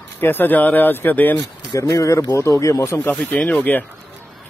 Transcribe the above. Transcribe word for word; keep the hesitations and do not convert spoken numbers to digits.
कैसा जा रहा है आज का दिन? गर्मी वगैरह बहुत हो गई है, मौसम काफ़ी चेंज हो गया है।